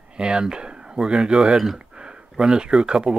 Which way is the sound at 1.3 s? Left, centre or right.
Centre.